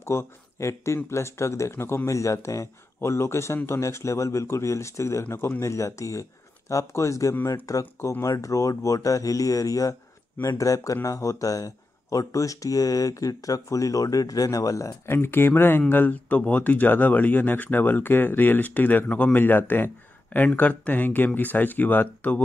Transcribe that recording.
आपको 18+ ट्रक देखने को मिल जाते हैं और लोकेशन तो नेक्स्ट लेवल बिल्कुल रियलिस्टिक देखने को मिल जाती है। आपको इस गेम में ट्रक को mud, road, water, hilly area में ड्राइव करना होता है और ट्विस्ट ये है कि truck fully loaded रहने वाला है। And camera angle तो बहुत ही ज़्यादा बढ़िया नेक्स्ट लेवल के रियलिस्टिक देखने को मिल जाते हैं। एंड करते हैं गेम की साइज़ की बात, तो वो।